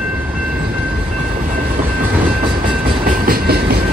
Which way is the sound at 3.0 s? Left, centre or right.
Right.